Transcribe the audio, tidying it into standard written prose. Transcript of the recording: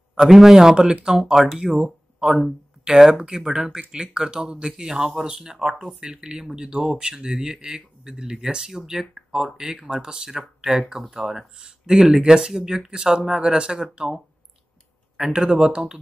अभी मैं यहाँ पर लिखता हूँ ऑडियो और टैब के बटन पे क्लिक करता हूँ तो देखिए यहाँ पर उसने ऑटो फिल के लिए मुझे दो ऑप्शन दे दिए, एक with legacy object और एक हमारे पास सिर्फ टैग का बता रहा है। देखिए लेगेसी ऑब्जेक्ट के साथ मैं अगर ऐसा करता हूँ, एंटर दबाता हूँ तो।